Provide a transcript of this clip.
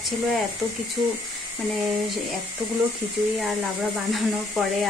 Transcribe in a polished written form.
ছিল এত কিছু, মানে এতগুলো খিচুড়ি আর লাবড়া বানানোর পরে।